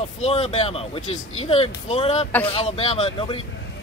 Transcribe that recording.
Flora-Bama, which is either in Florida or Alabama. Nobody.